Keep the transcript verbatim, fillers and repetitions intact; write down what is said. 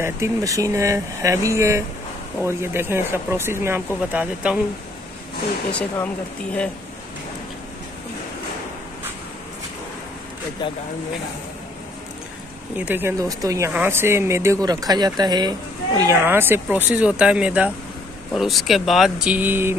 बेहतरीन मशीन है, हैवी है। और ये देखें, इसका प्रोसेस मैं आपको बता देता हूँ ये कैसे काम करती है। ये देखें दोस्तों, यहाँ से मैदे को रखा जाता है और यहाँ से प्रोसेस होता है मैदा, और उसके बाद जी।